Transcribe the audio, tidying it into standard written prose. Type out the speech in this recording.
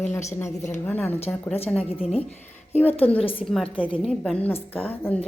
ಎಲ್ಲರೂ ಚೆನ್ನಾಗಿದ್ದೀರಲ್ವ? ನಾನು ಕೂಡ ಚೆನ್ನಾಗಿದ್ದೀನಿ. ಇವತ್ತೊಂದು ರೆಸಿಪಿ ಮಾಡ್ತಾಯಿದ್ದೀನಿ, ಬನ್ ಮಸ್ಕ. ಅಂದರೆ.